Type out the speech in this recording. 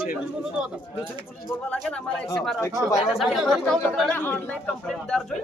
दुसरी पोलीस बोलवा लागेल आम्हाला 112. 112. ऑनलाईन कंप्लेंट दर्ज होईल.